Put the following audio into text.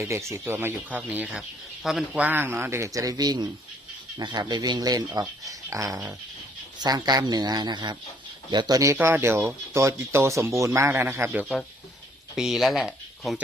เด็กๆสี่ตัวมาอยู่คอกนี้ครับ เพราะมันกว้างเนาะเด็กๆจะได้วิ่ง นะครับ ได้วิ่งเล่นออก สร้างกล้ามเนื้อนะครับ เดี๋ยวตัวนี้ก็เดี๋ยวตัวโตสมบูรณ์มากแล้วนะครับ เดี๋ยวก็ ปีแล้วแหละคงจะ